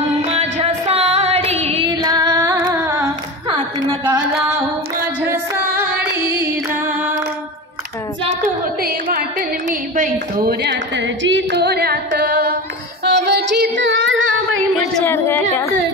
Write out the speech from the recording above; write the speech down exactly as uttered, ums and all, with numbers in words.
माझ्या साडीला हात नका लावू माझ्या साडीला. जात होते वाटन मी बाई तोऱ्यात जी तोऱ्यात, अवचित आला बाई माझ्या.